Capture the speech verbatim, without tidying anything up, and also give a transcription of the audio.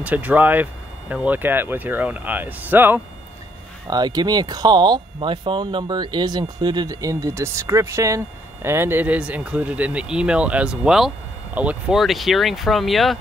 To drive and look at with your own eyes. So, uh, give me a call. My phone number is included in the description, and it is included in the email as well. I look forward to hearing from you.